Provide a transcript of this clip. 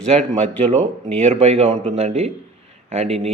Exact మధ్యలో near బైగా ఉంటుందండి. And ఈ